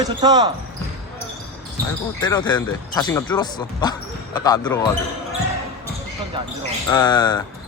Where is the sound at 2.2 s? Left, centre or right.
Centre.